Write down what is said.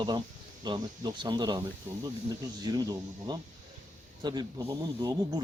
Babam rahmetli 90'da rahmetli oldu. 1920 doğumlu babam. Tabii babamın doğumu burada.